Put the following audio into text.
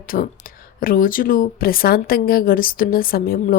రోజులు ప్రశాంతంగా గడుస్తున్న సమయంలో.